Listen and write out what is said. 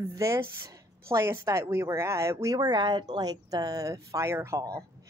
This place that we were at like the fire hall.